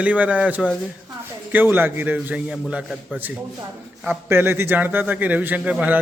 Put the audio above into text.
પહેલી વાર આવ્યા છો આજે? કેવું લાગી રહ્યું છે અહીંયા મુલાકાત પછી? આપ પહેલેથી જાણતા હતા કે રવિશંકર મહારાજ?